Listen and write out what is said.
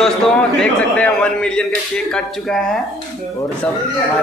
दोस्तों देख सकते हैं 1 मिलियन का केक कट चुका है और सब।